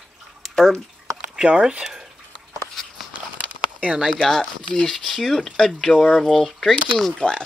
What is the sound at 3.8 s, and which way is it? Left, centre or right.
Speech, right.